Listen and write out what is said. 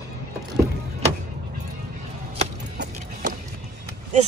This